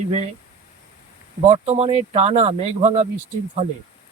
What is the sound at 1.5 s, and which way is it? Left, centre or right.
Speech, right.